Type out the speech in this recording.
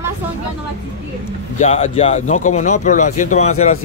Amazon ya no va a existir. Ya, ya, no, como no, pero los asientos van a ser así.